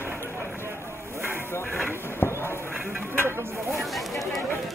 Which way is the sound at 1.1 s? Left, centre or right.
Right.